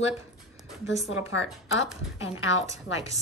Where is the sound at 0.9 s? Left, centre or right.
Centre.